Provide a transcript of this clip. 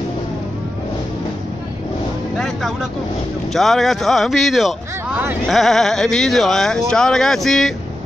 Aspetta, una con video. Ciao ragazzi, ah, è un video. È video, eh. Ciao ragazzi.